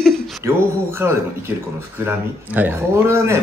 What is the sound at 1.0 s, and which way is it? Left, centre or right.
Speech, centre.